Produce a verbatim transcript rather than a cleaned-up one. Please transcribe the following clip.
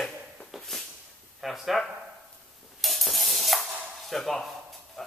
Half step, step off.